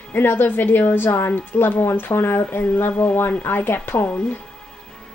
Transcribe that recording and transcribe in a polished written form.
And other videos on level 1 pwn out and level 1 I get pwned.